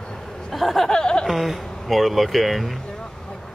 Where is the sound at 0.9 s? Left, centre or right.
Left.